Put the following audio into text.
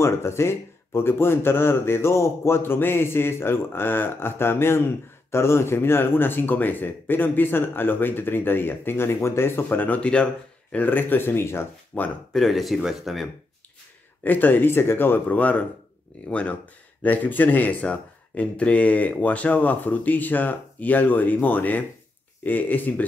Muertas, ¿eh? Porque pueden tardar de 2, 4 meses, hasta me han tardado en germinar algunas 5 meses, pero empiezan a los 20, 30 días. Tengan en cuenta eso para no tirar el resto de semillas. Bueno, espero que les sirva eso también. Esta delicia que acabo de probar, bueno, la descripción es esa, entre guayaba, frutilla y algo de limón, ¿eh? Es impresionante.